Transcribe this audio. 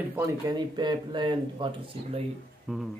پاݨی کائنی، pipeline, water supply.